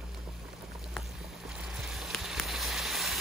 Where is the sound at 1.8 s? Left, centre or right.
Centre.